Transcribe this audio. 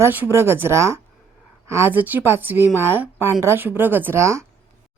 शुभ्र गजरा. आजची पाचवी माळ, पांढरा शुभ्र गजरा.